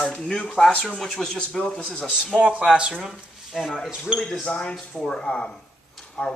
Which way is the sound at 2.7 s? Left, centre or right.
Centre.